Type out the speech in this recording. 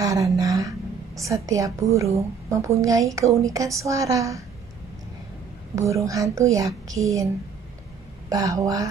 Karena setiap burung mempunyai keunikan suara. Burung hantu yakin bahwa